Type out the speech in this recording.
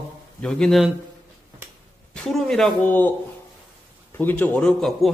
여기는 투룸이라고 보기 좀 어려울 것 같고.